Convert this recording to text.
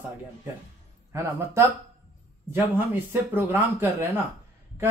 आ गया फिर, है ना। मतलब जब हम इससे प्रोग्राम कर रहे हैं ना,